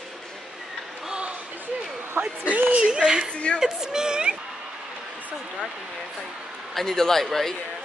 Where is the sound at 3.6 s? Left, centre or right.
Centre.